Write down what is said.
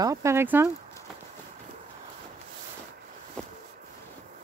Par exemple.